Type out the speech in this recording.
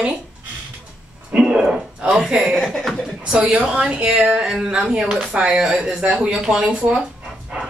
Me? Yeah. Okay. So you're on air and I'm here with Fire. Is that who you're calling for?